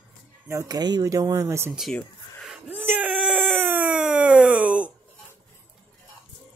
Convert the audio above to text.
Okay, we don't want to listen to you. No!